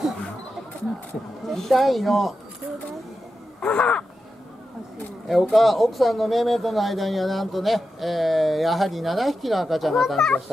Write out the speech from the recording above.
痛いの。奥さんのめめとの間にはなんとね、やはり7匹の赤ちゃんが誕生した。